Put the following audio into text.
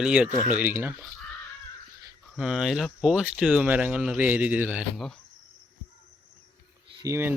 வெளியே எடுத்து கொண்டு போயிருக்கணும். இதில் போஸ்ட்டு மரங்கள் நிறைய இருக்குது பாருங்க. சீமெந்து.